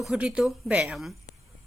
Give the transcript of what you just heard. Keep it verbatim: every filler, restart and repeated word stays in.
ঘটিত ব্যায়াম।